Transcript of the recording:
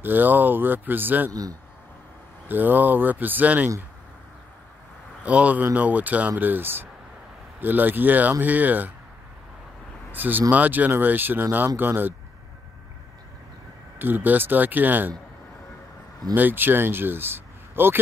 They're all representing. They're all representing. All of them know what time it is. They're like, yeah, I'm here. This is my generation and I'm going to do the best I can. Make changes. Okay.